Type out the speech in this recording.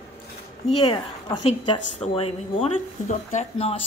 Yeah, I think that's the way we want it. We've got that nice.